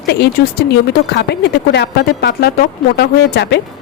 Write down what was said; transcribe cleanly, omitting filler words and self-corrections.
এই জুসটি নিয়মিত খাবেন, এতে করে আপনাদের পাতলা ত্বক মোটা হয়ে যাবে।